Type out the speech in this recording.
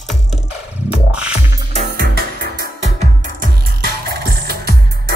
(no speech)